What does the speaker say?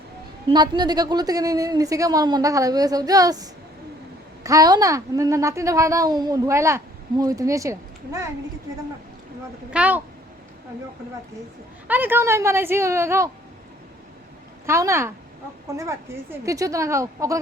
নাতিনের দিকে কুলো থেকে নিচে গিয়ে আমার মনটা খারাপ হয়ে গেছে, বুঝছস? খায়ও না, নাতিনের ভাড়া ধুয়াইলা মুই তো নিয়েছি। না, আমি কিছু খেতাম না। খাও। আমি ওখানে ভাত খেয়েছি। আরে খাও না, আমি বানাইছি, খাও, খাও না। ওখানে ভাত খেয়েছি। কিছু তো না, খাও। ওখানে।